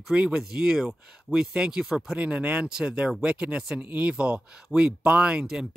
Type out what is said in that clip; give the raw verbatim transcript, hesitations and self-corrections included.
Agree with you. We thank you for putting an end to their wickedness and evil. We bind and